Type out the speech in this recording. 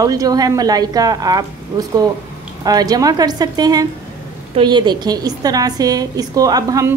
जो है मलाई का आप उसको जमा कर सकते हैं। तो ये देखें इस तरह से इसको अब हम।